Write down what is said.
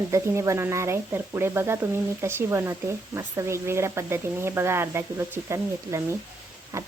पद्धतीने बनवणार आहे. तर पुढे बघा तुम्ही मी कशी बनवते मस्त वेगवेगळ्या पद्धतीने. हे बघा, अर्धा किलो चिकन घेतलं मी. आता.